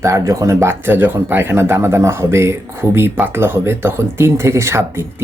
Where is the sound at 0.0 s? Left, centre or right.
Right.